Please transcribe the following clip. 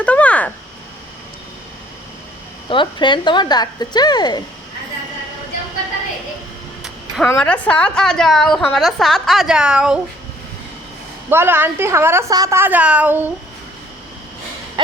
তোমার তোমার ফ্রেন্ড তোমার ডাকতেছে। हमारा साथ आ जाओ, हमारा साथ आ जाओ। বলো, আন্টি, हमारा साथ आ जाओ।